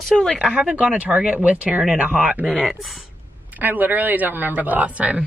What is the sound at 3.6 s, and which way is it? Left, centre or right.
Speech, right.